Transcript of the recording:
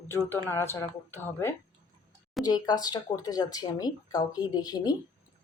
দ্রুত নাড়াচাড়া করতে হবে। যে কাজটা করতে যাচ্ছি আমি কাউকেই দেখিনি।